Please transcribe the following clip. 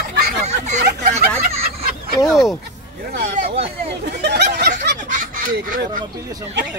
Ano? Sirit na agad? Oo. Yun ang nakakatawa. Secret. Para mabilis ang biyahe.